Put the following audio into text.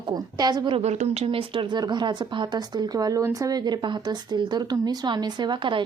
त्याचबरोबर तुमचे मिस्टर जर घराचं पाहत असतील किंवा लोनचं वगैरे पाहत असतील तर तुम्ही स्वामी सेवा करायची.